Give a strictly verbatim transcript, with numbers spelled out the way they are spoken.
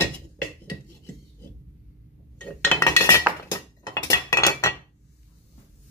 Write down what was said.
(no speech)